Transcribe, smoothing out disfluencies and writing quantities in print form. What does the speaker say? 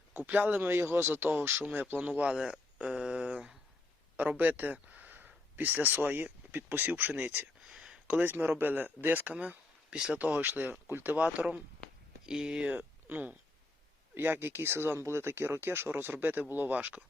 Купляли ми його за того, що ми планували робити після сої під посів пшениці. Колись ми робили дисками, після того йшли культиватором і, ну, як який сезон були такі роки, що розробити було важко.